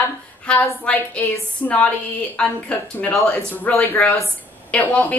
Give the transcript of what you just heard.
Has like a snotty, uncooked middle. It's really gross. It won't be